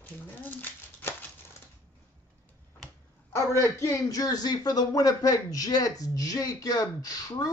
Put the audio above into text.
Upper Deck game jersey for the Winnipeg Jets, Jacob Trouba.